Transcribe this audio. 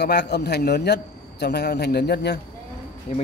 Các bác âm thanh lớn nhất, trong thanh âm thanh lớn nhất nhá. Thì mình.